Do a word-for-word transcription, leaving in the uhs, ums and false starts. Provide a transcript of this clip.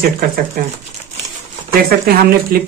Set कर सकते हैं। देख सकते हैं हमने फ्लिप।